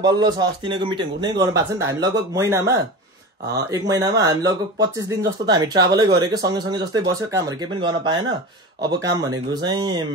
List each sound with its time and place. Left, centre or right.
0.0 s a man's voice: centre
3.9 s a man's voice: centre